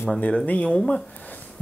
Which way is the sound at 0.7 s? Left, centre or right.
Centre.